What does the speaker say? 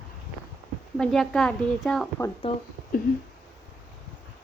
บรรยากาศดีเจ้า ฝนตก